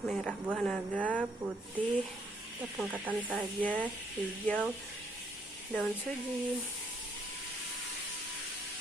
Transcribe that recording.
Merah buah naga, putih tepung ketan saja, hijau daun suji.